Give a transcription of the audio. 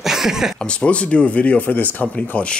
I'm supposed to do a video for this company called